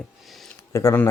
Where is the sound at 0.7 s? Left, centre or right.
Left.